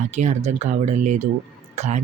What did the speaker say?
నాకే అర్థం కావడం లేదు. కానీ.